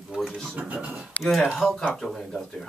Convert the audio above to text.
Gorgeous. And you had a helicopter land out there.